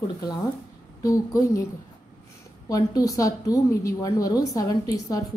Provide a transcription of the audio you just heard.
கொடுக்கலாம். டூக்கும் இங்கே 1 2 are 2, மீதி 1 வரும். 7 2 are.